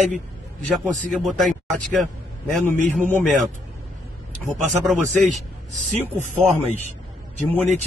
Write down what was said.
e já consiga botar em prática, né, no mesmo momento. Vou passar para vocês 5 formas de monetizar.